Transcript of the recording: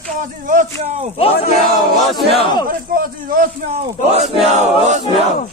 होश में आओ, होश में आओ, होश में आओ। होश में आओ, होश में आओ, होश में आओ।